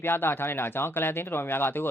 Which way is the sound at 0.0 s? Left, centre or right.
Left.